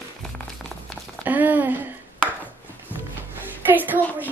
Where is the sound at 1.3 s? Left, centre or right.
Right.